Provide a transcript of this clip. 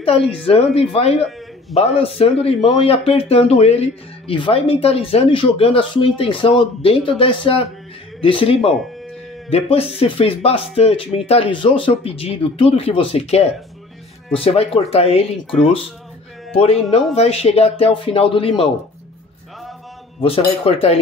Mentalizando e vai balançando o limão e apertando ele, e vai mentalizando e jogando a sua intenção dentro desse limão. Depois que você fez bastante, mentalizou o seu pedido, tudo que você quer, você vai cortar ele em cruz, porém não vai chegar até o final do limão. Você vai cortar ele.